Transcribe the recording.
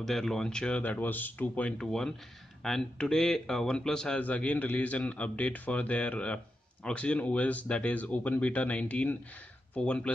Their launcher, that was 2.1, and today OnePlus has again released an update for their OxygenOS, that is OpenBeta 19 for OnePlus.